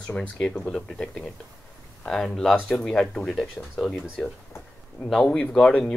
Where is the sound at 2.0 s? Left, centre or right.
Centre.